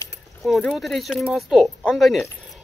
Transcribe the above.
この両手で一緒に回すと案外ね、